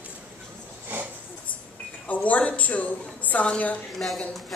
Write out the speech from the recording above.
Awarded to Sonia Megan.